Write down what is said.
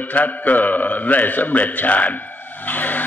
ทัตก็ได้สำเร็จฌาน